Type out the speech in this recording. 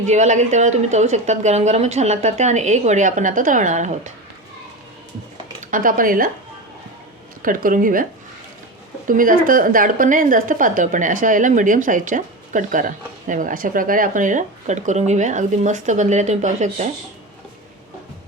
जेव्हा लागेल तेव्हा तुम्ही तळू शकतात, गरम गरमच छान लागतात ते. आणि एक वडी आपण आता तळणार आहोत. आता आपण याला कट करून घेऊया. तुम्ही जास्त जाड पण नाही आणि जास्त पातळ पण नाही, अशा याला मीडियम साईजच्या कट करा. हे बघा, अशा प्रकारे आपण याला कट करून घेऊया. अगदी मस्त बनलेलं तुम्ही पाहू शकताय.